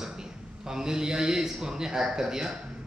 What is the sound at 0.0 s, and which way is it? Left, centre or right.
A man's voice, centre.